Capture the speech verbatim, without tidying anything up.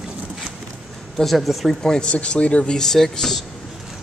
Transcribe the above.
Does have the three point six liter V six.